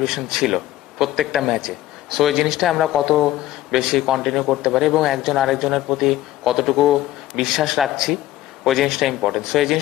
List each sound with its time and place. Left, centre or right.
0.0 s a man's voice: centre